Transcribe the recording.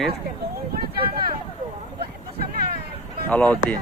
Alauddin.